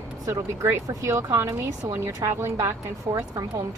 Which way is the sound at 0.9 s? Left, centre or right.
Right.